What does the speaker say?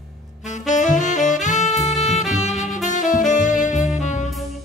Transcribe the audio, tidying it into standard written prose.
(no speech)